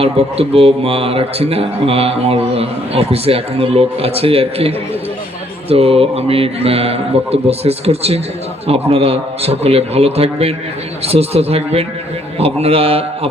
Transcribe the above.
আর বক্তব্য রাখছি না, আমার অফিসে এখনও লোক আছে আর কি। তো আমি বক্তব্য শেষ করছি। আপনারা সকলে ভালো থাকবেন, সুস্থ থাকবেন। আপনারা।